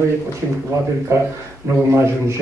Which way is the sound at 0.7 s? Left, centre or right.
Right.